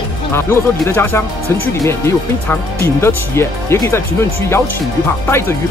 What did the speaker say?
啊！如果说你的家乡城区里面也有非常顶的企业，也可以在评论区邀请鱼胖，带着鱼。